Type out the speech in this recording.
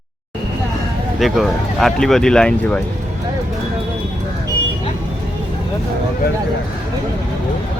દેખો, આટલી બધી લાઈન છે ભાઈ.